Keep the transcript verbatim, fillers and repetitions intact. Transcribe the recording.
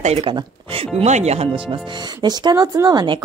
いるかな。うまいには反応します。で、鹿の角はね、